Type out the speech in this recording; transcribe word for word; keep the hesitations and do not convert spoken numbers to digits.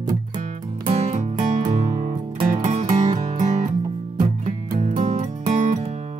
(no speech)